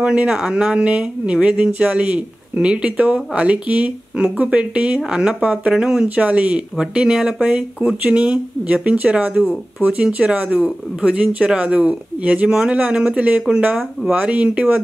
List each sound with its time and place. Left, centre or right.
0.0 s speech: centre
6.0 s speech: right
8.0 s speech: right